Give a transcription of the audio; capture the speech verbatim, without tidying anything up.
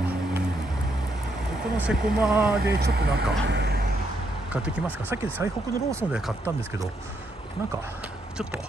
ここのセコマでちょっとなんか買ってきますか。さっき最北のローソンで買ったんですけど、なんかちょっと。